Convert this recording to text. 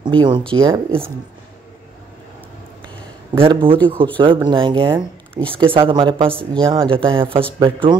भी ऊंची है। इस घर बहुत ही खूबसूरत बनाया गया है। इसके साथ हमारे पास यहाँ आ जाता है फर्स्ट बेडरूम।